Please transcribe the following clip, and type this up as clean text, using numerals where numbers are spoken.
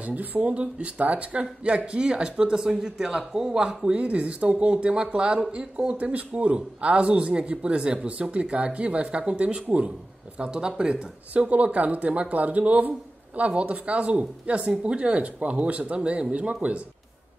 De fundo, estática. E aqui as proteções de tela com o arco-íris estão com o tema claro e com o tema escuro. A azulzinha aqui, por exemplo, se eu clicar aqui, vai ficar com o tema escuro, vai ficar toda preta. Se eu colocar no tema claro de novo, ela volta a ficar azul. E assim por diante, com a roxa também, a mesma coisa.